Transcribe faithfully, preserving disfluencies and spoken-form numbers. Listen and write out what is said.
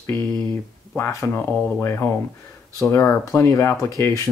Be laughing all the way home. So there are plenty of applications.